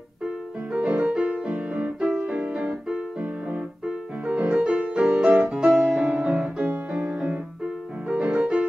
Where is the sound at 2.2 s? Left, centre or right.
Right.